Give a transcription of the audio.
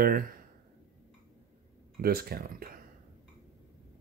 Discount.